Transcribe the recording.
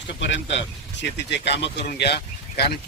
पर्यंत शेतीचे कामं करून घ्या, कारण की.